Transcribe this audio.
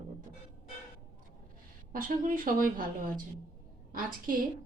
আশা করি সবাই ভালো আছেন। আজকে